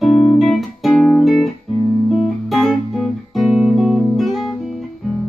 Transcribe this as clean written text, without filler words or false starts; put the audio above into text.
(no speech)